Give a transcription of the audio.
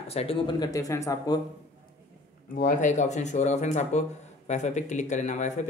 Setting open करते हैं friends, आपको वाईफाई का ऑप्शन शो होगा। फ्रेंड्स आपको वाईफाई पे क्लिक कर लेना। वाईफाई।